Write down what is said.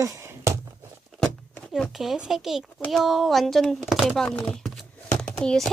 이렇게 3개 있고요. 완전 대박이에요. 이게.